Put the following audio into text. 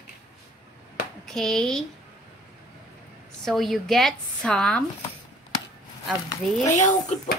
Okay. So you get some of this. Ayaw, good.